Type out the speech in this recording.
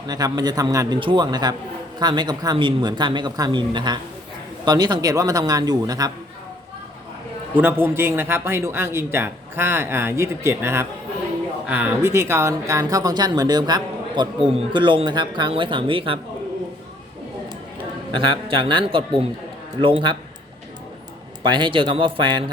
นะครับ มันจะทำงานเป็นช่วงนะครับ ค่า max กับค่า min เหมือนค่า max กับค่า min นะฮะ ตอนนี้สังเกตว่ามันทำงานอยู่นะครับ อุณหภูมิจริงนะครับ ให้ดูอ้างอิงจากค่า27 นะครับ วิธีการการเข้าฟังก์ชันเหมือนเดิมครับ กดปุ่มขึ้นลงนะครับ ค้างไว้ 3 วิครับ นะครับ จากนั้นกดปุ่มลงครับ ไปให้เจอคำว่าแฟน